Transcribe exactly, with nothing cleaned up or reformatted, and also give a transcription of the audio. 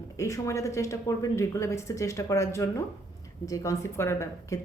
এই সময়টাতে চেষ্টা করবেন রেগুলার বেসিসে চেষ্টা করার জন্য, যে কনসিভ করার ক্ষেত্রে।